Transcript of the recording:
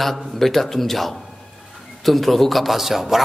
बेटा तुम जाओ, तुम प्रभु का पास जाओ। बड़ा।